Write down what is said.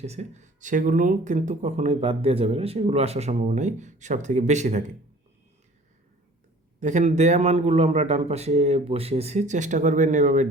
এসেছে, সেগুলো কিন্তু কখনোই বাদ দেওয়া যাবে না, সেগুলো আসার সম্ভাবনাই সব থেকে বেশি থাকে। দেখেন, দেয়া মানগুলো আমরা ডান পাশে বসিয়েছি। চেষ্টা করবেন এভাবে।